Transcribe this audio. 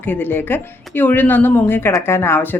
ഇതിലേക്ക് ഈ ഉഴുന്നൊന്ന് മുങ്ങിക്കിടക്കാൻ ആവശ്യം.